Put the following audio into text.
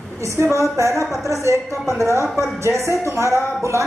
इसके बाद पहला पतरस 1:15, पर जैसे तुम्हारा बुलाने।